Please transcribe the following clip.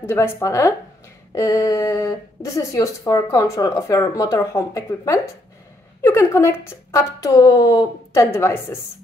Device panel. This is used for control of your motorhome equipment. You can connect up to 10 devices.